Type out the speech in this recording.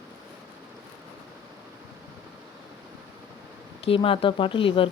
కీమాతో పాటు లివర్.